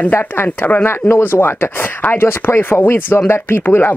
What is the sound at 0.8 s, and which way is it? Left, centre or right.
Speech, left.